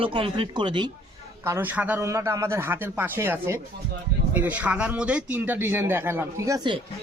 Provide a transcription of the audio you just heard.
Complete করে দিই, কারণ সাদার ওড়নাটা আমাদের হাতের পাশেই আছে। এই যে সাদার মধ্যে তিনটা ডিজাইন দেখালাম, ঠিক আছে?